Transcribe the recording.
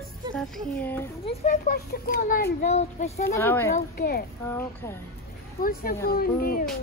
Stuff here. This was supposed to go on those, but somebody broke it. Oh, okay. What's the go in there?